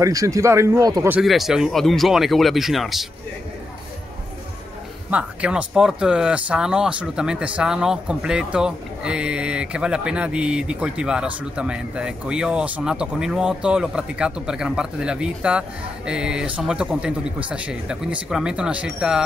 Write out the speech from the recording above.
Per incentivare il nuoto, cosa diresti ad un giovane che vuole avvicinarsi? Ma che è uno sport sano, assolutamente sano, completo e che vale la pena di coltivare assolutamente. Ecco, io sono nato con il nuoto, l'ho praticato per gran parte della vita e sono molto contento di questa scelta, quindi sicuramente è una scelta